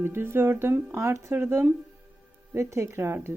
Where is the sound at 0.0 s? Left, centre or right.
Right.